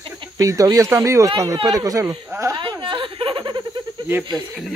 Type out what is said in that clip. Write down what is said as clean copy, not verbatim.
Y todavía están vivos cuando después de cocerlo. Ay, no.